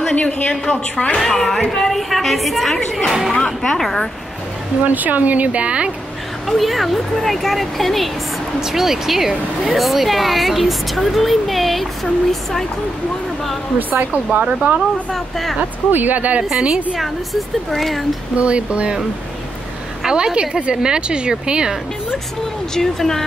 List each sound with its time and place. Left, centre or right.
0.1 s a woman's voice: left; by 4.1 s centre
4.8 s speech: right
6.4 s speech: centre
8.5 s a woman's voice: centre
13.7 s speech: right
14.4 s speech: right
15.1 s speech: centre
15.9 s speech: right
16.4 s a woman's voice: centre
16.9 s speech: centre
18.3 s speech: right
20.1 s a woman's voice: centre
22.8 s speech: centre